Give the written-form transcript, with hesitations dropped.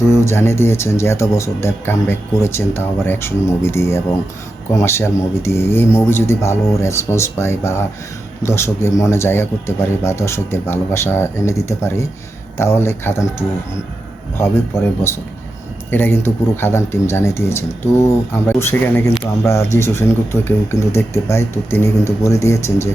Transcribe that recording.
জানিয়ে দিয়েছেন যে এত বছর দেব কামব্যাক করেছেন, তাও আবার অ্যাকশন মুভি দিয়ে এবং কমার্শিয়াল মুভি দিয়ে। এই মুভি যদি ভালো রেসপন্স পায় বা দর্শকদের মনে জায়গা করতে পারে বা দর্শকদের ভালোবাসা এনে দিতে পারে, তাহলে খাদান 2 হবে পরের বছর। এটা কিন্তু পুরো খাদান টিম জানিয়ে দিয়েছেন। তো আমরা সেখানে কিন্তু আমরা যিশু সেনগুপ্তকেও কিন্তু দেখতে পাই। তো তিনি কিন্তু বলে দিয়েছেন যে।